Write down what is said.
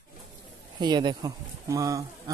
ये देखो माँ।